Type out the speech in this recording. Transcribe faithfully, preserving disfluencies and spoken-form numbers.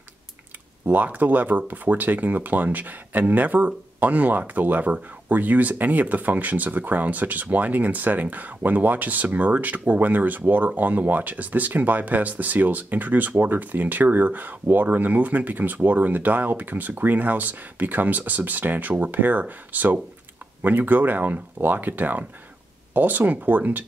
Lock the lever before taking the plunge, and never unlock the lever or use any of the functions of the crown, such as winding and setting, when the watch is submerged or when there is water on the watch, as this can bypass the seals, introduce water to the interior. Water in the movement becomes water in the dial, becomes a greenhouse, becomes a substantial repair. So when you go down, lock it down. Also important